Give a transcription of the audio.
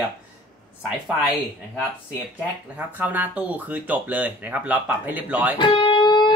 สายไฟนะครับ เสียบแจ็คนะครับ เข้าหน้าตู้คือจบเลยนะครับ เราปรับให้เรียบร้อย